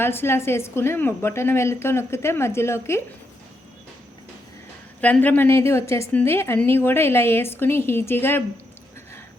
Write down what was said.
బాల్స్లా చేసుకుని బొటన వేలుతో నొక్కితే మధ్యలోకి రంధ్రం అనేది వచ్చేస్తుంది. అన్నీ కూడా ఇలా వేసుకుని ఈజీగా.